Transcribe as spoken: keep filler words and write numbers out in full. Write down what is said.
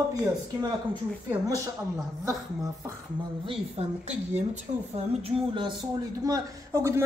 Pièces كما راكم تشوفوا فيها ما شاء الله، ضخمة فخمة نظيفة نقية متحوفه مجموله solide، ما قد ما.